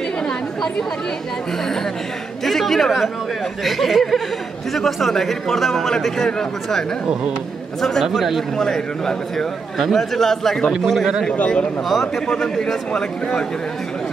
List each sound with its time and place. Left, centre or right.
2.4 s a man's voice: centre
7.8 s a man's voice: centre
8.5 s a man's voice: centre
11.3 s speech: left
12.3 s a man's voice: centre